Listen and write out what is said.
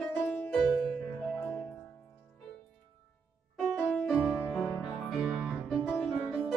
(no speech)